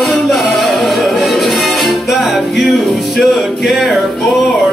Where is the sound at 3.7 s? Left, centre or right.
Right.